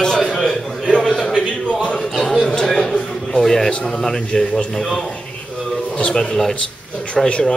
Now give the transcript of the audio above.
And, oh yeah, it's not a Mallinger, it wasn't open, despite the lights. Treasure